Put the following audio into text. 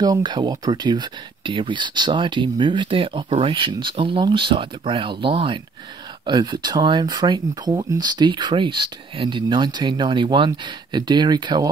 Cooperative Dairy Society moved their operations alongside the rail line. Over time, freight importance decreased, and in 1991, a dairy co-op